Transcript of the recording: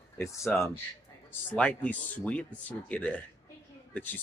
It's slightly sweet. Let's see, get a let you.